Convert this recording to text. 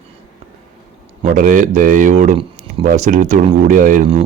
വളരെ ദയയോടും വാത്സല്യത്തോടും കൂടിയായിരുന്നു.